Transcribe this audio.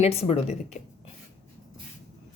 Minutes ಬಿಡೋದು ಇದಕ್ಕೆ.